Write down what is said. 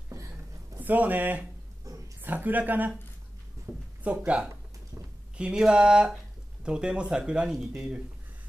そうね、桜かな。そっか、君はとても桜に似ている。